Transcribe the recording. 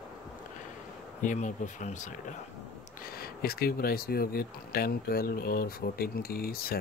ये हमारे पास front side है। इसकी भी प्राइस भी होगी 10, 12 और 14 की।